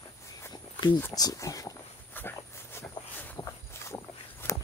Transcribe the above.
ビーチ。